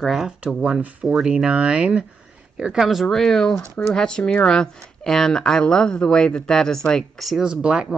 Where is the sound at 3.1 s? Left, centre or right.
Centre.